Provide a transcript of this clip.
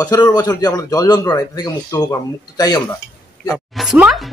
বছরের বছর যে আমাদের জল যন্ত্রণা, এটা থেকে মুক্ত হোক, মুক্ত চাই আমরা। স্মার্ট।